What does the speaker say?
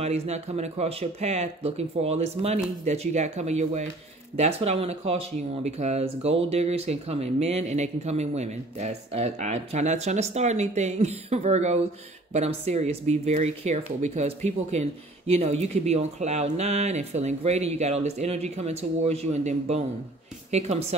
Somebody's not coming across your path looking for all this money that you got coming your way. That's what I want to caution you on, because gold diggers can come in men and they can come in women. That's I try not trying to start anything, Virgos, but I'm serious. Be very careful, because people can, you know, you could be on cloud nine and feeling great and you got all this energy coming towards you, and then boom, here comes